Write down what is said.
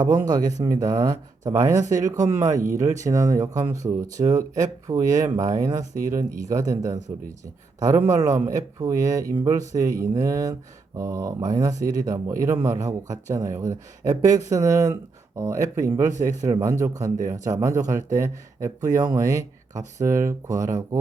4번 가겠습니다. 자, 마이너스 1,2를 지나는 역함수, 즉 f의 마이너스 1은 2가 된다는 소리지. 다른 말로 하면 f의 inverse의 2는 마이너스 1이다. 뭐 이런 말을 하고 같잖아요. 그래서 fx는 f inverse x를 만족한대요. 자, 만족할 때 f0의 값을 구하라고.